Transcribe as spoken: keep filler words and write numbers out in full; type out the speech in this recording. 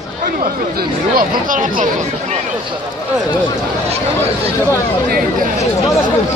في القلعة.